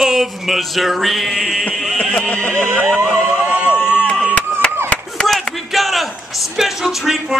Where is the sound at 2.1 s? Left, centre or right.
Left.